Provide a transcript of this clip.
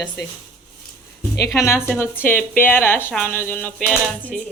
আছে। এখানে আছে হচ্ছে পেয়ারা, শাওনের জন্য পেয়ারা আনছি।